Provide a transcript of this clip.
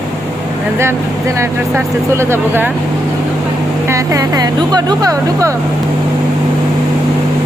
Generator সারছে, চলে যাবো গা। হ্যাঁ হ্যাঁ হ্যাঁ, ঢুকো ঢুকো ঢুকো।